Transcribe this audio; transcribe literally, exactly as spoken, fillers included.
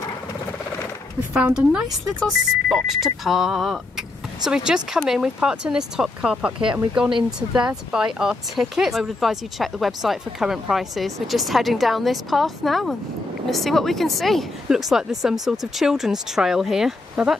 We found a nice little spot to park. So we've just come in, we've parked in this top car park here, and we've gone into there to buy our tickets. I would advise you check the website for current prices. We're just heading down this path now and gonna see what we can see. Looks like there's some sort of children's trail here. Now that